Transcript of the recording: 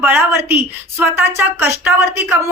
बळावरती, स्वतःच्या कष्टावरती कमवत.